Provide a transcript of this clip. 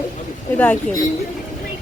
ഇതാക്കിയത്.